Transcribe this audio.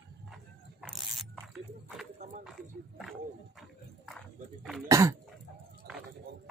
Dia bilang, "Kita taman di situ, Om." Berarti punya.